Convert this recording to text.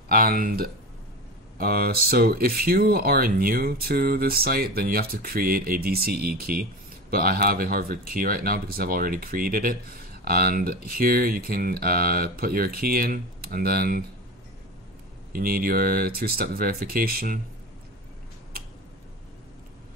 And so if you are new to this site, then you have to create a DCE key. But I have a Harvard key right now because I've already created it. And here you can put your key in, and then you need your two-step verification.